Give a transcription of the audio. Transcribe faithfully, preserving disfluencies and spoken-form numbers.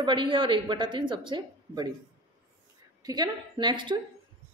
बड़ी है और एक बटा तीन सबसे बड़ी, ठीक है ना। नेक्स्ट।